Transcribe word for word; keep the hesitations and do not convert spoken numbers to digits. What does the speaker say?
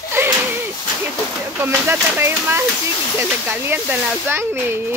Y comenzaste a reír más, chiqui, que se calienta en la sangre.